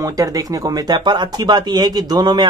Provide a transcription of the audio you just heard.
Monitor देखने को मिलता है। पर अच्छी बात यह है कि दोनों में।